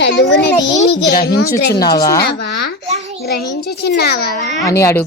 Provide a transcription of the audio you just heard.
చదువునది నీకేమో గ్రహించుచున్నావా? గ్రహించుచున్నావా? అని అడుగు.